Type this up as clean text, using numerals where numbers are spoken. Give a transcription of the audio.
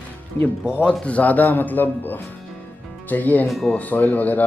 ये बहुत ज़्यादा मतलब चाहिए इनको सॉइल वगैरह।